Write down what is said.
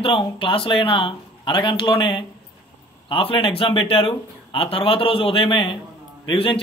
సాయంత్రం క్లాసులైన అరగంటలోనే offline exam పెట్టారు. ఆ తర్వాత రోజు ఉదయమే రివిజన్.